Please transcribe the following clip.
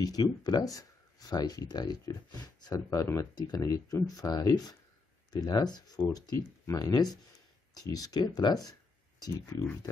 Cube plus 5 ta'a jechuudha. Salphaadhumatti kana jechuun 5 plus 4t minus t square plus t cube.